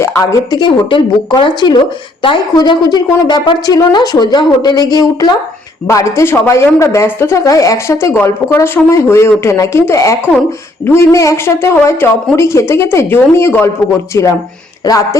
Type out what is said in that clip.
আগের থেকে hotel book করা ছিল, তাই খোঁজাখুঁজির কোনো ব্যাপার ছিল না, সোজা হোটেলে গিয়ে উঠলাম। বাড়িতে সবাই আমরা ব্যস্ত থাকায় একসাথে গল্প করার সময় হয়ে ওঠে না, কিন্তু এখন দুই মেয়ে একসাথে হওয়ায় চপমুড়ি খেতে খেতে জমিয়ে গল্প করছিলাম। রাতে।